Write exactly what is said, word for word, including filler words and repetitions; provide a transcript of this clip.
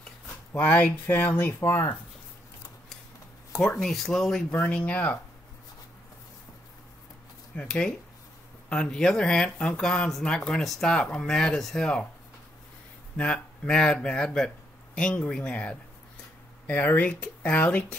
Wide Family Farm. Courtney slowly burning out. Okay? On the other hand, Uncle Han's not going to stop. I'm mad as hell. Not mad, mad, but angry mad. Eric, Alec.